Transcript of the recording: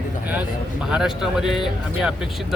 आज महाराष्ट्रामध्ये आम्ही अपेक्षित.